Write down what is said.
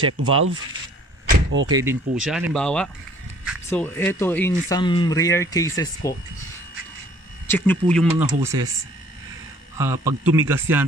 Check valve. Okay din po siya. Halimbawa. So, ito in some rare cases po, check nyo po yung mga hoses. Pag tumigas yan,